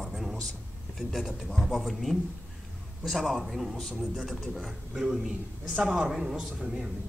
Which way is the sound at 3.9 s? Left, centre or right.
Centre.